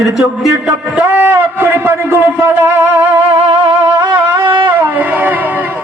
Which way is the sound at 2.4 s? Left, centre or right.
Right.